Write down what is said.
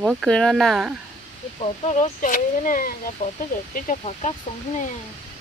Bố cứ nó nè. Bỏ tôi đó chơi thế nè, bỏ tôi rồi cho họ cắt xuống thế nè.